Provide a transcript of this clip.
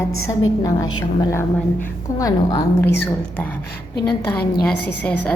At sabik na nga siyang malaman kung ano ang resulta. Pinuntahan niya si Ces.